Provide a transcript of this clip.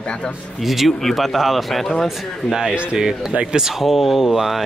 Phantoms. Did you bought the Holo Phantom ones? Nice, dude. Like this whole line.